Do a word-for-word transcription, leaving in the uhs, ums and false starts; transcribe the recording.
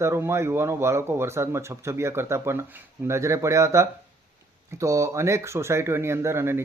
વિસ્તારોમાં યુવાનો, બાળકો વરસાદમાં છબછબિયા કરતા પણ નજરે પડ્યા હતા. તો અનેક સોસાયટીઓની અંદર અને.